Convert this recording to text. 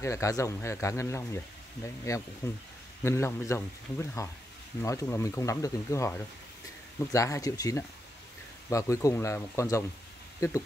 Hay là cá rồng hay là cá ngân long nhỉ? Đấy, em cũng không, ngân long với rồng không biết hỏi. Nói chung là mình không nắm được thì mình cứ hỏi thôi. Mức giá 2,9 triệu ạ. Và cuối cùng là một con rồng tiếp tục.